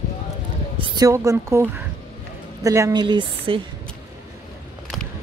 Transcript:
Стеганку для Мелиссы.